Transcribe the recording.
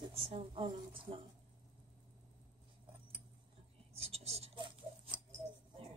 It sound, oh no, it's not. Okay, it's just there.